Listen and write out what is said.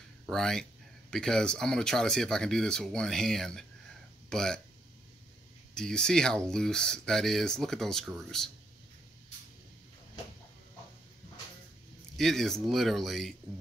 right? Because I'm going to try to see if I can do this with one hand. But do you see how loose that is? Look at those screws. It is literally